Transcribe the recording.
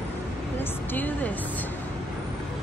Let's do this.